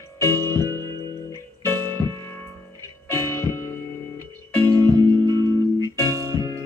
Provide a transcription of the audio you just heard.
(no speech)